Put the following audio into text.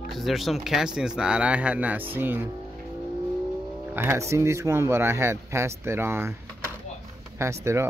Because there's some castings that I had not seen. I had seen this one, but I had passed it on. Passed it up.